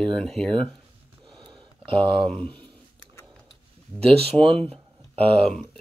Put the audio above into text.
Here and here. This one,